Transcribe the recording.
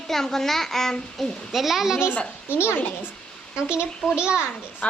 നമുക്കൊന്ന് ഇതെല്ലാം അല്ല ഗൈസ്, ഇനിയുണ്ട് ഗൈസ്. നമുക്കിനി പൊടികളാണ് ഗൈസ്.